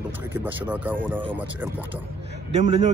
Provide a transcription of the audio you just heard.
Notre équipe nationale quand on a un match important. Démb dañoo.